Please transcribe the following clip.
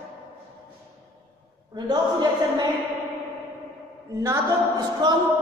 Redox reaction में ना तो स्ट्रॉन्ग।